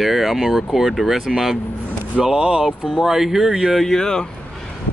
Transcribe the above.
There, I'm gonna record the rest of my vlog from right here, yeah.